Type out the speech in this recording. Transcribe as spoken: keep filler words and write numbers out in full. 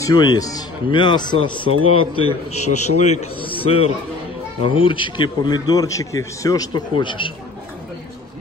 Все есть. Мясо, салаты, шашлык, сыр, огурчики, помидорчики, все, что хочешь.